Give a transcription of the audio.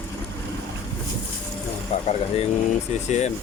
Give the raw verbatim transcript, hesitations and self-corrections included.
Yan, pakarga yung C C M.